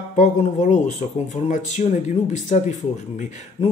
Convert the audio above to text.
Poco nuvoloso, con formazione di nubi stratiformi,